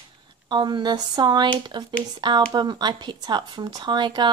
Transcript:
On the side of this album I picked up from Tiger.